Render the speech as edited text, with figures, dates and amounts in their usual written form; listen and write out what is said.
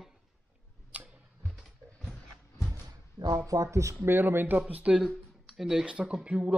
Jeg har faktisk mere eller mindre bestilt en ekstra computer.